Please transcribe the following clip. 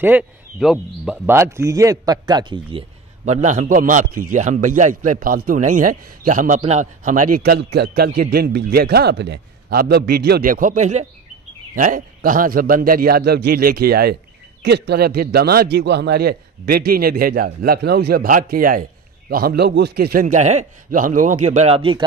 से जो बात कीजिए पक्का कीजिए, वरना हमको माफ़ कीजिए। हम भैया इतने फालतू नहीं हैं कि हम अपना, हमारी कल के दिन देखा आपने, आप लोग वीडियो देखो पहले, हैं कहाँ से बंदर यादव जी लेके आए, किस तरह फिर दामाद जी को हमारे बेटी ने भेजा, लखनऊ से भाग के आए। तो हम लोग उस किस्म का हैं जो हम लोगों की बराबरी।